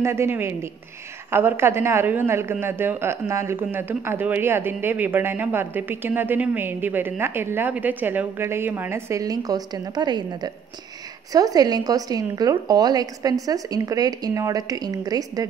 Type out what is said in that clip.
ന്നതിന് വേണ്ടി അവർക്കതിന് അറിവ് നൽകുന്നതും അതുവഴി അതിന്റെ വിപണനം വർദ്ധിപ്പിക്കുന്നതിനും വേണ്ടി വരുന്ന എല്ലാവിധ ചെലവുകളെയുമാണ് സെല്ലിംഗ് കോസ്റ്റ് എന്ന് പറയുന്നത്. So selling cost include all expenses incurred in order to increase the